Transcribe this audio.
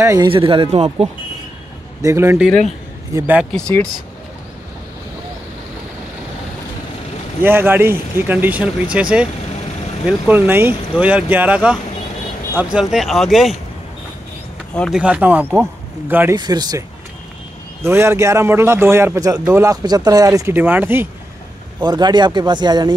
यहीं से दिखा देता हूँ आपको, देख लो इंटीरियर, ये बैक की सीट्स, यह है गाड़ी की कंडीशन पीछे से, बिल्कुल नई, 2011 का। अब चलते हैं आगे और दिखाता हूँ आपको गाड़ी फिर से। 2011 मॉडल था, 2,75,000 इसकी डिमांड थी और गाड़ी आपके पास ही आ जानी।